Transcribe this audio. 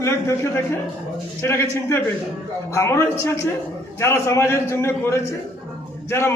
লোক দেখে দেখে সেটাকে চিনতে পেরেছে। আমারও ইচ্ছা আছে যারা সমাজের জন্য করেছে, যারা।